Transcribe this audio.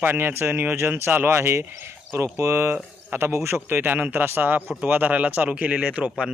पाण्याचं नियोजन चालू आहे. रोपं आता बघू शकतोय. त्यानंतर असा फुटवा धरायला चालू केलेले आहेत रोपांना.